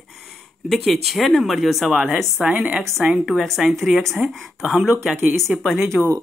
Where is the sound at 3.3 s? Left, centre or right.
Centre.